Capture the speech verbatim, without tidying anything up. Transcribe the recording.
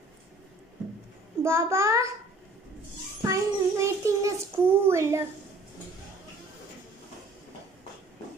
Baba, I'm waiting at school.